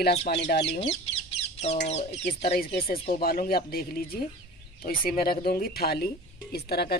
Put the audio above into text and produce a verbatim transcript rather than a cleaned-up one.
गिलास पानी डाली हूँ। तो किस तरह से इसको उबालूंगी आप देख लीजिए। तो इसे मैं रख दूंगी थाली इस तरह कर।